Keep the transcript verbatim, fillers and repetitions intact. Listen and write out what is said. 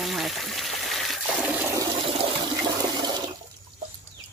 ହେସି।